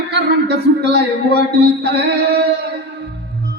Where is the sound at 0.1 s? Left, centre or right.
Right.